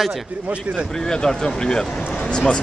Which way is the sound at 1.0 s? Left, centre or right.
Centre.